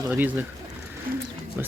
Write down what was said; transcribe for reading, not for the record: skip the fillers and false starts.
Різних. Ось.